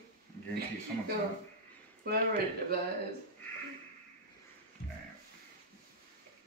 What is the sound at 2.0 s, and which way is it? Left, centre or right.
Speech, right.